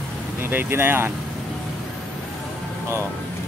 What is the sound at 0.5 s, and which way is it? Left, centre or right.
Speech, right.